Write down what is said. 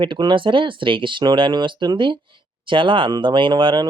పెట్టుకున్నా సరే శ్రీకృష్ణుడు అని వస్తుంది. చాలా అందమైన వారు.